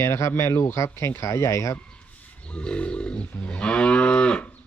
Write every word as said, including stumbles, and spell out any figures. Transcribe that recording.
นะครับ แม่ลูกครับ แข้งขาใหญ่ครับ